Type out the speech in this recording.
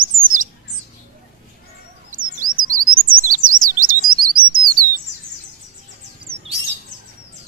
(no speech)